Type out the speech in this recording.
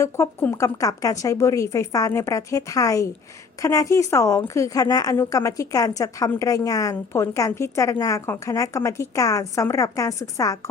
ควบคุมกำกับการใช้บุหรี่ไฟฟ้าในประเทศไทย คณะที่ 2 คือคณะอนุกรรมาธิการจัดทำรายงานผลการพิจารณาของคณะกรรมาธิการสำหรับการศึกษา